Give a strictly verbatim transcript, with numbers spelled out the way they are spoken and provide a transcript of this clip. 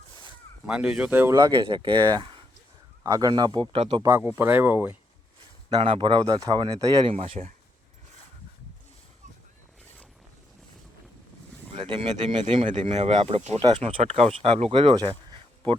માંડવી જોતાં એવું લાગે છે કે આગળના પોપટા તો પાક ઉપર આવ્યા હોય, દાણા ભરાવદાર થવાની તૈયારીમાં છે. એટલે ધીમે ધીમે ધીમે ધીમે હવે આપણે પોટાશનો છંટકાવ ચાલુ કર્યો છે.